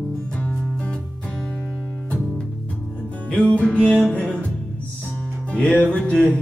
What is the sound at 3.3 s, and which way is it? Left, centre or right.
Music, centre.